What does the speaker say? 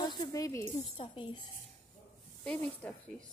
Those for babies. Stuffies. Baby stuffies.